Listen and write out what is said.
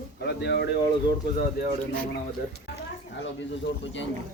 હાલો, દેવડી વાળો જોડકો જાઓ, દેવડી નોમણા વધારે. હાલો, બીજું જોડકું ચેન્જ.